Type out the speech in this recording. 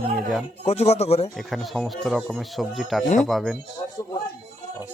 নিয়ে যান। কচু কত করে? এখানে সমস্ত রকমের সবজি টাটকা পাবেন।